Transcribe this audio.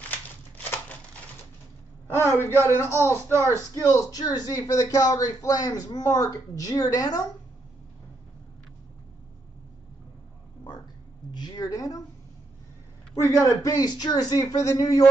All right, we've got an All-Star Skills jersey for the Calgary Flames, Mark Giordano. Mark Giordano. We've got a base jersey for the New York